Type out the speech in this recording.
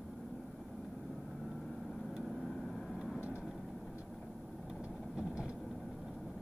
(no speech)